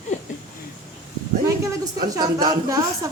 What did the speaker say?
Ay, Michael Agustin, shout ang tanda out daw sa